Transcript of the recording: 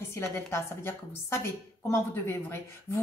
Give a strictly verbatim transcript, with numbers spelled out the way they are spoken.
Ici la Delta, ça veut dire que vous savez comment vous devez œuvrer. Vous